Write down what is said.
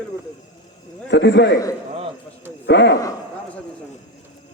సతీష్ భాయ్ రా.